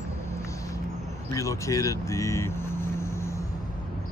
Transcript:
Relocated the